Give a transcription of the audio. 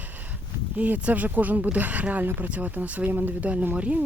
І це вже кожен буде реально працювати на своєму індивідуальному рівні.